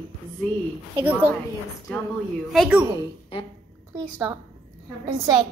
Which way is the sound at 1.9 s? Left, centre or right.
Centre.